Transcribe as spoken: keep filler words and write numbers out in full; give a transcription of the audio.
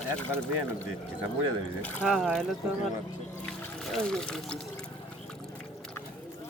একবার বিয়ে দিচ্ছি তা মরে যাবি। হ্যাঁ হ্যাঁ, এলে তো আমার।